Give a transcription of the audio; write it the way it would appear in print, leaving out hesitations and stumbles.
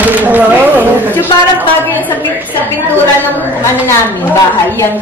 Hello. Yung parang bagay sa pintura ng ano namin, bahay. Yan.